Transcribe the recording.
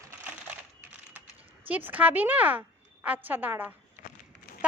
Chips খাবি না? আচ্ছা দাঁড়া।